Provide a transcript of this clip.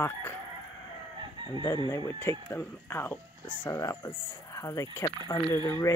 And then they would take them out. So that was how they kept under the